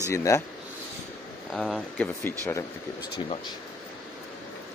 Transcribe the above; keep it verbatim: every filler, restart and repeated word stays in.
In there. Uh, give a feature, I don't think it was too much.